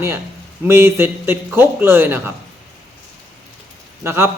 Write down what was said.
เนี่ยมีสิทธิ์ติดคุกเลยนะครับ